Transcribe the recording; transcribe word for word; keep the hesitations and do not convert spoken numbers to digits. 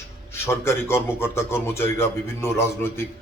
সরকারি কর্মকর্তা কর্মচারীরা বিভিন্ন রাজনৈতিক।